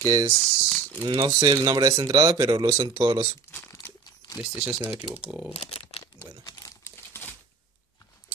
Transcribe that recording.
Que es, no sé el nombre de esta entrada, pero lo usan todos los PlayStation, si no me equivoco. Bueno.